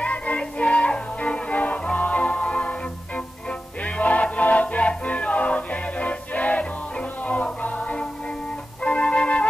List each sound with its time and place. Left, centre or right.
0.0 s music: left